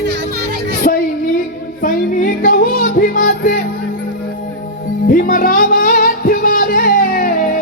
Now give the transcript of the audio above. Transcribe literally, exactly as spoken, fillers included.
सैनिक सैनिक हो भीमाचे, भीमराव आठवारे.